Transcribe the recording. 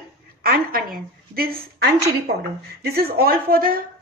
and onion, this and chili powder. This is all for the